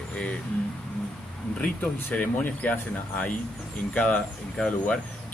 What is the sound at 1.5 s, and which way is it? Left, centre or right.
Speech, centre.